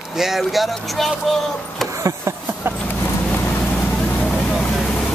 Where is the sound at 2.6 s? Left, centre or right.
Right.